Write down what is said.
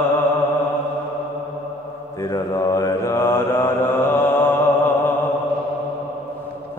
Da da da da da.